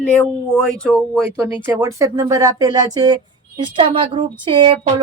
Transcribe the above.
લેવું હોય, જોવું હોય તો નીચે વોટ્સએપ નંબર આપેલા છે, ઇન્સ્ટામાં ગ્રુપ છે, ફોલો.